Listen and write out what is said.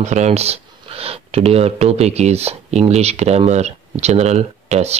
Friends, today our topic is English Grammar General Test.